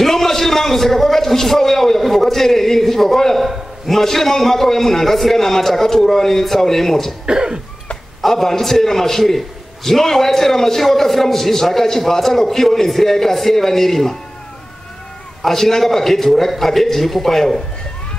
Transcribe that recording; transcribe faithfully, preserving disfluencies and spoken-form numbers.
Zvino mumashure mangu, saka kwakati kuchifa uya uya, kubva kwateera inini, kuchibva kwauya mumashure mangu makauya munhu anga asinganamata, akatourawa netsaona yemota, abva anditeera mashure. Zvino uyu waiteera mashure wakafira muzvivi zvake, achibva atanga kukwirawo nenzira yake, asi yaiva nerima, achinanga pagedhi ipo payawo.